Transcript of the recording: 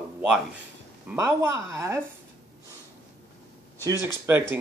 Wife, she was expecting